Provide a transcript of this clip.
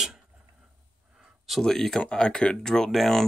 So that I could drill down.